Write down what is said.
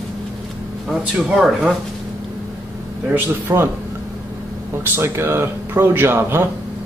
Not too hard, huh? There's the front. Looks like a pro job, huh?